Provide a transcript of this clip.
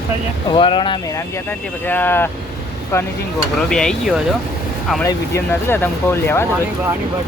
વરોણા મેળામાં જતા ને તે પછી આ કનીસિંહ ઘોઘરો બી આવી ગયો હતો. હમણાં વિડીયો નતો લેતા, હું કહું લેવા દો.